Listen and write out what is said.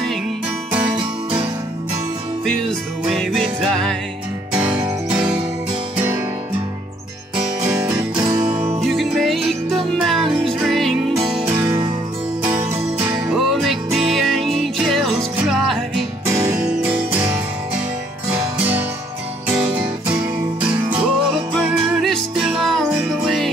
Feels the way we die. You can make the mountains ring, or make the angels cry. Oh, the bird is still on the wing.